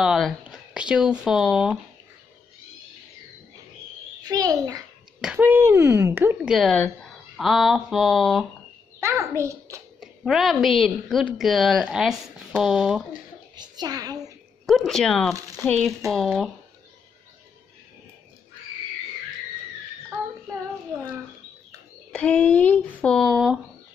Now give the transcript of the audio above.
Q for Queen. Queen. Good girl. R for Rabbit. Rabbit. Good girl. S for Sun. Good job. T for T for.